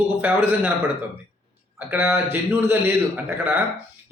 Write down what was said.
ఒక ఫేవరిజం కనపడుతుంది. అక్కడ జెన్యూన్గా లేదు. అంటే అక్కడ.